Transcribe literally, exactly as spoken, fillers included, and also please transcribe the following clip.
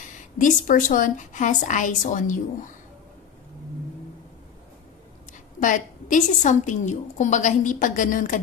This person has eyes on you. But this is something new. Kumbaga, hindi pa ganun.